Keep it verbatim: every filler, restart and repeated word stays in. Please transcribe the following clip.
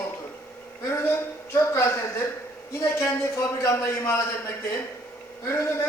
Oldu. Ürünüm çok kalitelidir. Yine kendi fabrikamda imalat etmekteyim. Ürünümü